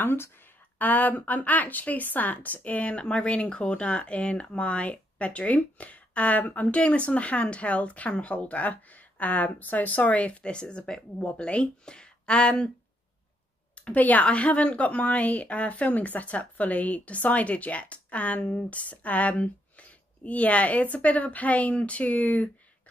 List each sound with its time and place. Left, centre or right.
0.0 s speech: left
0.7 s a woman's voice: left; by 12.7 s centre
13.7 s a woman's voice: left